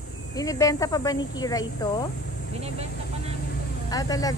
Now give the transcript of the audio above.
Binibenta pa ba ni Kira ito? Binibenta pa namin ito. Ah, talaga?